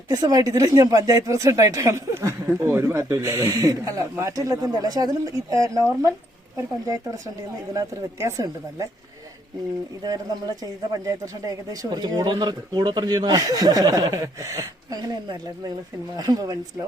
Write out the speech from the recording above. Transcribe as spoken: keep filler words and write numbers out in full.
വ്യത്യസ്തമായിട്ട് ഇതിലും ഞാൻ പഞ്ചായത്ത് പ്രസിഡന്റായിട്ടാണ്. ഓ, ഒരു മാറ്റമില്ല അല്ലേ? അല്ല, മാറ്റമില്ലാത്തതിന്റെ അല്ല, പക്ഷെ അതിനും നോർമൽ ഒരു പഞ്ചായത്ത് പ്രസിഡന്റിൽ നിന്ന് ഇതിനകത്തൊരു വ്യത്യാസമുണ്ട് നല്ല. ഉം, ഇതുവരെ നമ്മൾ ചെയ്ത പഞ്ചായത്ത് പ്രസിഡന്റ് ഏകദേശം ഒരേ കൂടോത്രം കൂടോത്രം ചെയ്യുന്ന അങ്ങനെയൊന്നുമല്ല, നിങ്ങൾ സിനിമ കാണുമ്പോൾ മനസ്സിലാവും.